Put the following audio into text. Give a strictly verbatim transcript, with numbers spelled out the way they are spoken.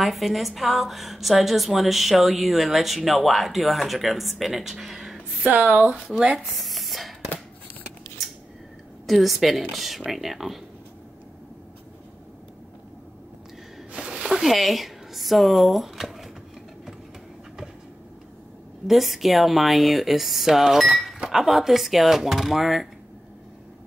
MyFitnessPal. So I just want to show you and let you know why I do a hundred grams of spinach. So let's do the spinach right now. Okay, so this scale, mind you, is so, I bought this scale at Walmart.